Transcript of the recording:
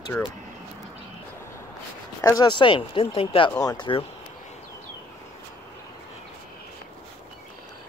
Through. As I was saying, didn't think that went through.